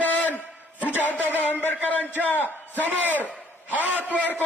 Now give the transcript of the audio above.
सुजातदादा आंबेडकरांच्या समोर हात वर.